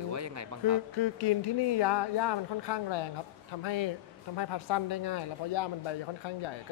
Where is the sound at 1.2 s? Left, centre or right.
Left.